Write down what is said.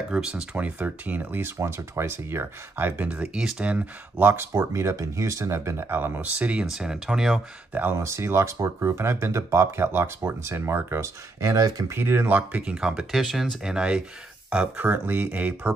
Group since 2013, at least once or twice a year. I've been to the East End Locksport Meetup in Houston. I've been to Alamo City in San Antonio, the Alamo City Locksport Group, and I've been to Bobcat Locksport in San Marcos. And I've competed in lockpicking competitions, and I currently a